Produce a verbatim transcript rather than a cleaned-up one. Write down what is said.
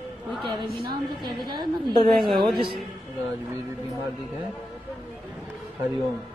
कोई कहवे भी ना हमसे कहवे जाए ना। डरेंगे वो जिस राजवीर भी बीमार दिखे। हरिओम।